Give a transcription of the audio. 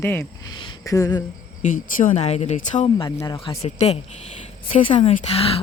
그 유치원 아이들을 처음 만나러 갔을 때 세상을 다